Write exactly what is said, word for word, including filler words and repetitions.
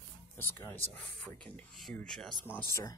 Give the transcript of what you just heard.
This guy's a freaking huge ass monster.